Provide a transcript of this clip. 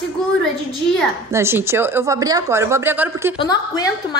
Seguro, é de dia. Não, gente, eu vou abrir agora. Eu vou abrir agora porque eu não aguento mais.